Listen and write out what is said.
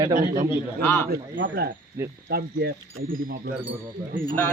மாப்பிள காமிக்க கைத்தடி மாப்பிள.